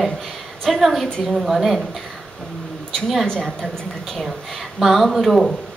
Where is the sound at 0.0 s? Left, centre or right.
Centre.